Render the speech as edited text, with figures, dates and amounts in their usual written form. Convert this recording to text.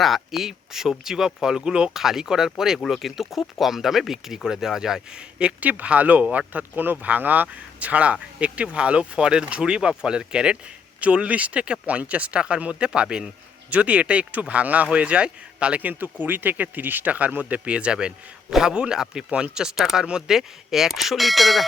এই সবজি বা ফলগুলো খালি করার পরে এগুলো কিন্তু খুব কম দামে বিক্রি করে দেওয়া যায়। একটি ভালো, অর্থাৎ কোনো ভাঙা ছাড়া একটি ভালো ফলের ঝুড়ি বা ফলের ক্যারেট 40 থেকে 50 টাকার মধ্যে পাবেন। যদি এটা একটু ভাঙা হয়ে যায় তাহলে কিন্তু 20 থেকে 30 টাকার মধ্যে পেয়ে যাবেন। ভাবুন, আপনি 50 টাকার মধ্যে 100 লিটারের।